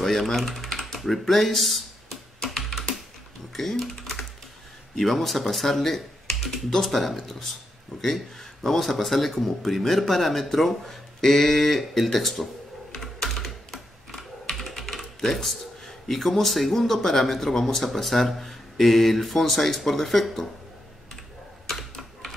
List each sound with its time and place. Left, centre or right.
0.0 s speech: centre
0.7 s typing: centre
0.9 s computer keyboard: centre
3.5 s typing: centre
4.9 s speech: centre
12.9 s typing: centre
16.1 s speech: centre
21.6 s typing: centre